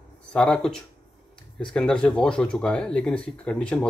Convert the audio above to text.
सारा कुछ इसके अंदर से वॉश हो चुका है, लेकिन इसकी कंडीशन बहुत।